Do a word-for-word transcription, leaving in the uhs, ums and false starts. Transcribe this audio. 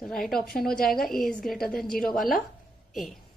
तो right option हो जाएगा a is greater than zero वाला ए।